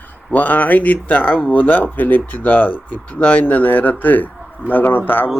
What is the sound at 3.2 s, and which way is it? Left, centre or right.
Speech, left.